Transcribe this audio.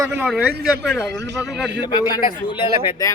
రైతు చెప్పాడు, రెండు పక్కల కట్టి. పెద్ద.